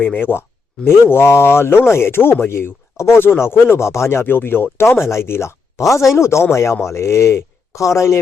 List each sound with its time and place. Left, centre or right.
0.0 s speech: left